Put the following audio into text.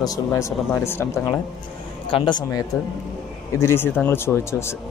റസൂലുള്ളാഹി സ്വല്ലല്ലാഹു അലൈഹി വസല്ലം തങ്ങളെ കണ്ട സമയത്ത് ഇദ്രീസി തങ്ങൾ ചോദിച്ചു,